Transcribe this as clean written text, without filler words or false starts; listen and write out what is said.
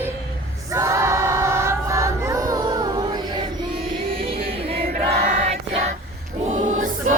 Запануєм і ми, браття, у